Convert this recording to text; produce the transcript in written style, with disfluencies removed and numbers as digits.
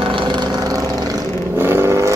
(no speech)